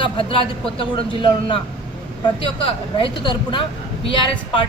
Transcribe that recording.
భద్రాద్రి కొత్తగూడెం జిల్లాలో ఉన్న ప్రతి ఒక్క రైతు తరపున బీఆర్ఎస్ పార్టీ.